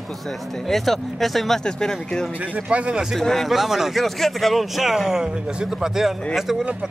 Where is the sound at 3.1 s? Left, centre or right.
Centre.